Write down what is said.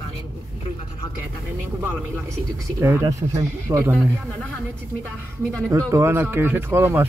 Niin ryhmäthän hakee tänne niin kuin valmiilla esityksillä. Ei tässä sen tuota niin. Jännä nähdä nyt sit mitä nyt on ainakin sit kolmas.